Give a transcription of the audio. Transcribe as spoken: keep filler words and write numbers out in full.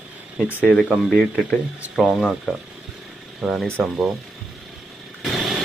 Mix ചെയ്ത് കമ്പി ഇട്ടിട്ട് സ്ട്രോങ് ആക്കുക. അതാണ് ഈ സംഭവം.